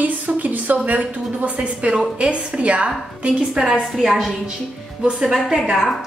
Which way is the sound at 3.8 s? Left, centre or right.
Centre.